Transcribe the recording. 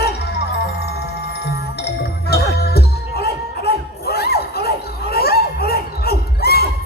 เอาเลย เอาเลย เอาเลย เอาเลย เอาเลย เอา